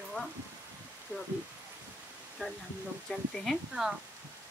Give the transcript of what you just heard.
हुआ तो अभी कल हम लोग चलते हैं। हाँ।